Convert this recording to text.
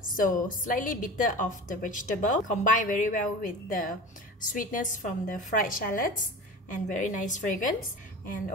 So slightly bitter of the vegetable combine very well with the sweetness from the fried shallots and very nice fragrance. And